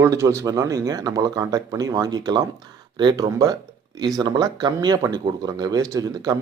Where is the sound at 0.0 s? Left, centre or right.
Centre.